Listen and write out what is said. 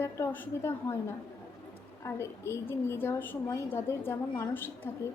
একটা অসুবিধা হয় না। আর এই যে নিয়ে যাওয়ার সময় যাদের যেমন মানসিক থাকে।